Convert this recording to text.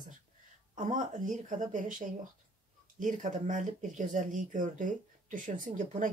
Amma lirikada belə şey yoxdur. Lirikada müəllif bir gözəlliyi gördü, düşünsün ki, buna.